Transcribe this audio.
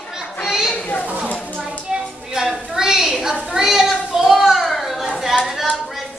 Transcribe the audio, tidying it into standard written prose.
Team. We got a 3, a 3, and a 4. Let's add it up. Red.